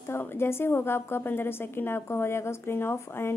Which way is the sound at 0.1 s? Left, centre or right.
Left.